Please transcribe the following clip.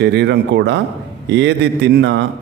శరీరం కూడా ఏది తిన్నా.